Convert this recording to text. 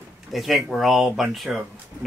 They think we're all a bunch of